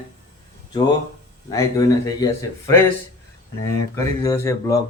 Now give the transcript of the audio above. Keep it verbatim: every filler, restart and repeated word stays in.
જો, નાહી ધોઈને થઈ ગયા છે ફ્રેશ અને કરી દીધો છે બ્લોગ.